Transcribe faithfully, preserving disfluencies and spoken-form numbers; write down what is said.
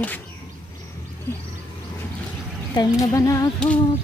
Time na ba na ako?